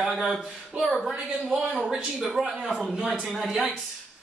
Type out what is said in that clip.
Chicago, Laura Branigan, Lionel Richie, but right now from 1988.